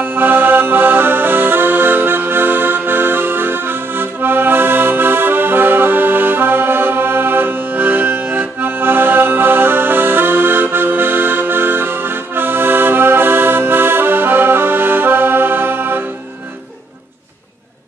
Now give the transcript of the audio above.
(no speech)